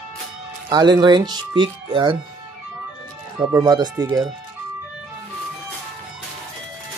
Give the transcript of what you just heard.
Allen wrench, pick, yan. Copper Mata sticker.